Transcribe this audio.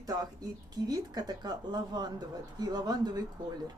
І квітка така лавандова, такий лавандовий колір.